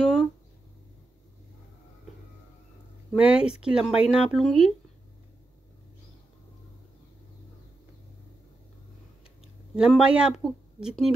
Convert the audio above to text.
मैं इसकी लंबाई नाप लूँगी। लंबाई आपको जितनी।